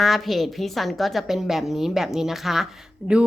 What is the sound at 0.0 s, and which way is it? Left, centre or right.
A woman's voice, centre.